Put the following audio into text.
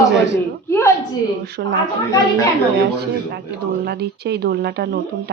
কি হয়েছে? নাতি হয়ে আছে, তাকে দোলনা দিচ্ছে। এই দোলনাটা নতুন।